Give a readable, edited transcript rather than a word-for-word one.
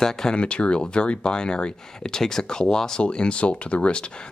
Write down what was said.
That kind of material, very binary. It takes a colossal insult to the wrist.